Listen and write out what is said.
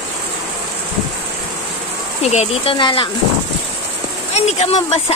Sige, dito na lang. Hindi ka mabasa.